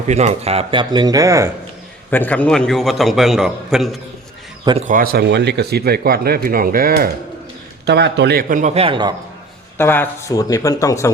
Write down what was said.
พี่น้องขาแป๊บหนึ่งเด้อเพิ่นคำนวณอยู่บ่ต้องเบิ่งดอกเพิ่นขอสงวนลิขสิทธิ์ไว้ก่อนเด้อพี่น้องเด้อ แต่ว่าตัวเลขเพิ่นบ่แพงดอก แต่ว่าสูตรนี่เพิ่นต้องส